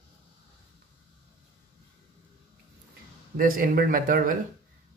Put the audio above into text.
This inbuilt method will